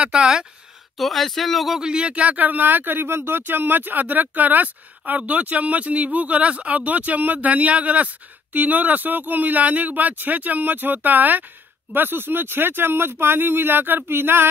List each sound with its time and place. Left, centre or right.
0.0 s speech: right
0.9 s speech: centre
1.8 s speech: right
2.4 s speech: right
3.1 s speech: right
11.9 s speech: right